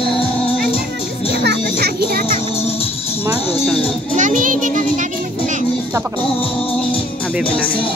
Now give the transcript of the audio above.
अंदर में घुस के वापस आ गया। मार दो तन। मम्मी ये देखा बेटा मुझमें। इसका पकड़ो। अभी बिना है।